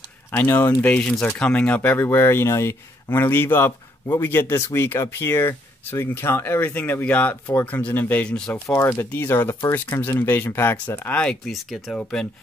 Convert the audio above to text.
I know invasions are coming up everywhere. You know, I'm going to leave up what we get this week up here so we can count everything that we got for Crimson Invasion so far. But these are the first Crimson Invasion packs that I at least get to open.